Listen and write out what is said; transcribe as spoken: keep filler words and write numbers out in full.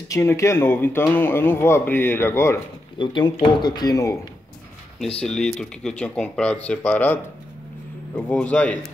Esse tino aqui é novo, então eu não, eu não vou abrir ele agora. Eu tenho um pouco aqui no, nesse litro aqui que eu tinha comprado separado. Eu vou usar ele.